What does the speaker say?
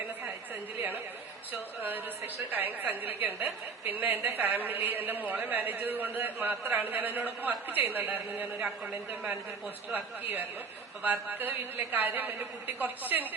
എന്നെ സഹായിച്ച അഞ്ജലിയാണ്. സോ ഒരു സ്പെഷ്യൽ thanks അഞ്ജലിക്കുണ്ട്. പിന്നെ എന്റെ ഫാമിലി, എന്റെ മോളെ മാനേജ് ചെയ്തുകൊണ്ട് മാത്രമാണ് ഞാൻ അതിനോടൊപ്പം വർക്ക് ചെയ്യുന്നുണ്ടായിരുന്നു. ഞാനൊരു അക്കൗണ്ടന്റ് മാനേജർ പോസ്റ്റിൽ വർക്ക് ചെയ്യുമായിരുന്നു. അപ്പൊ വർക്ക്, വീട്ടിലെ കാര്യം, എന്റെ കുട്ടി കുറച്ച് എനിക്ക്.